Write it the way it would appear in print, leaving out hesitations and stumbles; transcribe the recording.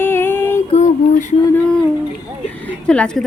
কবু শুধু। চলো আজকে।